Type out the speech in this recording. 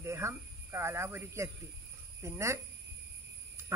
അദ്ദേഹം കാലാപുരിക്ക് എത്തി. പിന്നെ